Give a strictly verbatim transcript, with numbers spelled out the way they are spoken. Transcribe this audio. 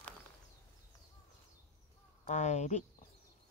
おかえり。